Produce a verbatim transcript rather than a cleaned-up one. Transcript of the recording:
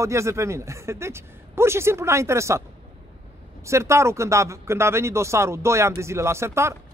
Audieze pe mine. Deci, pur și simplu n-a interesat. Sertarul, când a, când a venit dosarul doi ani de zile la sertar,